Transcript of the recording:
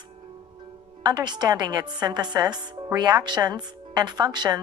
Understanding its synthesis, reactions, and functions.